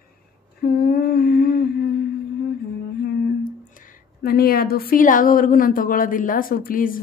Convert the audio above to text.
ನನಗೆ ಅದು ಫೀಲ್ ಆಗೋವರೆಗೂ ನಾನು ತೊಗೊಳೋದಿಲ್ಲ. So please.